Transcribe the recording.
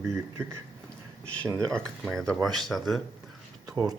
Büyüttük. Şimdi akıtmaya da başladı.